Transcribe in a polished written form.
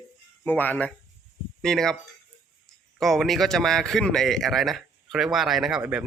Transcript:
เมื่อวานนะ นี่นะครับ ก็วันนี้ก็จะมาขึ้นไอ้อะไรนะเขาเรียกว่าอะไรนะครับไอ้แบบ